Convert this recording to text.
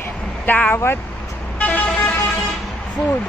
Dawat food.